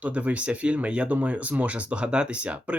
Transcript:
Хто дивився фільми, я думаю, зможе здогадатися, при